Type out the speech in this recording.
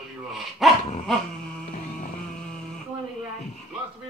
Be wrong. I want to be right. Blessed to be.